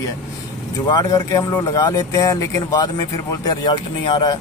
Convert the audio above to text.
है। जुगाड़ करके हम लोग लगा लेते हैं, लेकिन बाद में फिर बोलते हैं रिजल्ट नहीं आ रहा है।